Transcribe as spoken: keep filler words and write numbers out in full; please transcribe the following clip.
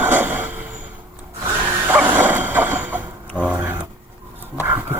아, 이렇게.